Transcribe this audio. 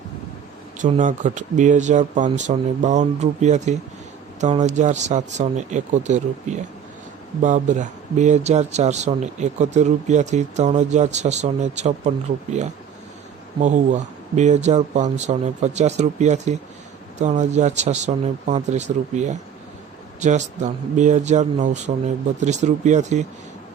જુનાગઢ 2552 રૂપિયાથી 3771 રૂપિયા. બાબરા 2471 રૂપિયાથી 3656 રૂપિયા. મહુવા 2550 રૂપિયાથી 3635 રૂપિયા. જસદણ 2932 રૂપિયાથી.